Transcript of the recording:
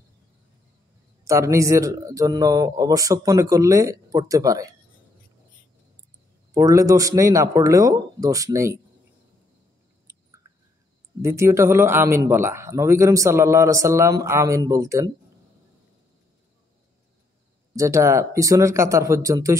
তার নিজের জন্য আবশ্যক মনে করলে পড়তে পারে, পড়লে দোষ নেই, না পড়লেও দোষ নেই। দ্বিতীয়টা হলো আমিন বলা। নবী করিম সাল্লাল্লাহু আলাইহি সাল্লাম আমিন বলতেন, যেটা পিছনের কাতার পর্যন্তই।